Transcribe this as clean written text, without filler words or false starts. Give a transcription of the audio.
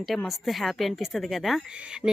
అంటే మస్తు హ్యాపీ అనిపిస్తుంది కదా.